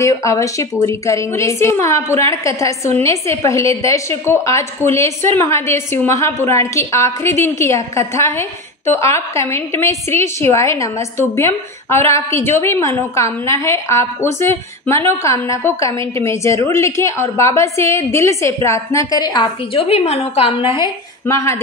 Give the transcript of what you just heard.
अवश्य पूरी करेंगे। शिव महापुराण कथा सुनने से पहले दर्शकों, आज कुलेश्वर महादेव शिव महापुराण की आखिरी दिन की यह कथा है, तो आप कमेंट में श्री शिवाय नमस्तुभ्यम और आपकी जो भी मनोकामना है आप उस मनोकामना को कमेंट में जरूर लिखें और बाबा से दिल से प्रार्थना करें, आपकी जो भी मनोकामना है महादेव।